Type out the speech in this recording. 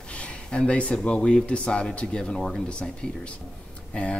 And they said, well, we've decided to give an organ to St. Peter's. And